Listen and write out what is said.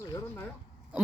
열었나요?